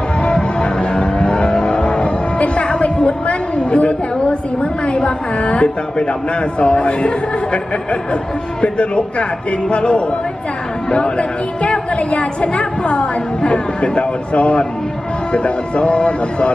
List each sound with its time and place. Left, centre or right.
0.2 s music: left
6.6 s a woman's voice: left